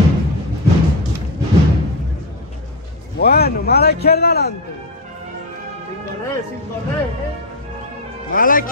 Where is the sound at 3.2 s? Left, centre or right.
Left.